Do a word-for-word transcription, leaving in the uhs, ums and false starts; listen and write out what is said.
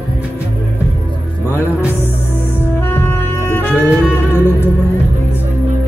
Malax, le cœur de l'automate.